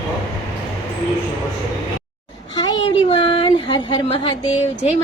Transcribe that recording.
Hi everyone, Har Har Mahadev, Jay.